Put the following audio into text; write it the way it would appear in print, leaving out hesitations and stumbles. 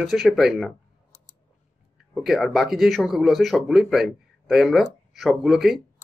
হচ্ছে সে প্রাইম না। ওকে, আর বাকি যেই সংখ্যাগুলো আছে সবগুলোই প্রাইম, তাই আমরা সবগুলোকেই